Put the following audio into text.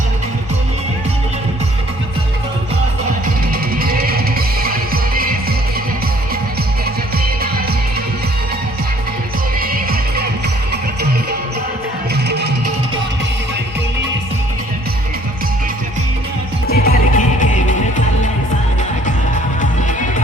पालखी घेऊन चाललाय सारा.